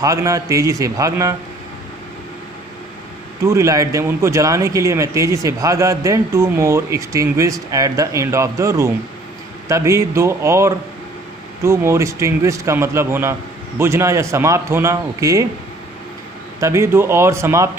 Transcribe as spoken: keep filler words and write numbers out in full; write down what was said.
भागना, तेज़ी से भागना। To relight them, उनको जलाने के लिए मैं तेज़ी से भागा। Then two more extinguished at the end of the room, तभी दो और, to more extinguished का मतलब होना बुझना या समाप्त होना, ओके। तभी दो और समाप्त।